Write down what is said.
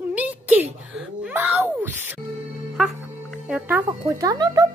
Mickey Mouse! Eu tava cuidando do